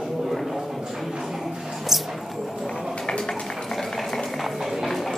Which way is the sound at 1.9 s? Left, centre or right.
Centre.